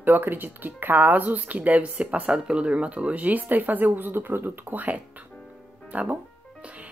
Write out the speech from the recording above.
Eu acredito que casos que deve ser passado pelo dermatologista e fazer o uso do produto correto, tá bom?